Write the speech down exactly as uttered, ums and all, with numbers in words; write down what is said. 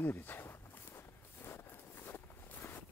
Верить.